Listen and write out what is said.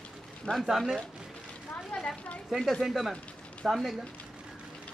Ma'am सामने, centre centre ma'am सामने एकदम।